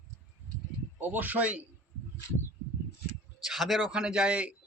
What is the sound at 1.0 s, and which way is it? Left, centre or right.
Speech, right.